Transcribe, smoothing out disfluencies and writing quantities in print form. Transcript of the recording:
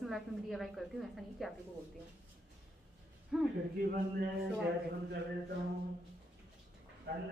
Life में भी DIY करती हूँ, ऐसा नहीं कि आप ही को बोलती हूँ। खिड़की बंद है, गैस बंद कर देता हूँ।